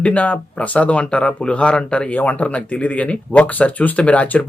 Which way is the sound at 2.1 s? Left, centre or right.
Left.